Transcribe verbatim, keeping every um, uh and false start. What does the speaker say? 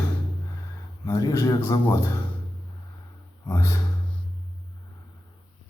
Наріже як завод. Ось.